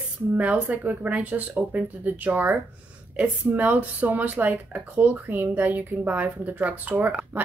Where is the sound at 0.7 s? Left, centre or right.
Right.